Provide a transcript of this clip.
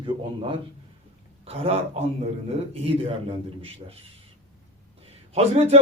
Onlar karar anlarını iyi değerlendirmişler. Hazreti